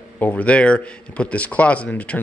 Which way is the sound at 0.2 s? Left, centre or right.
Centre.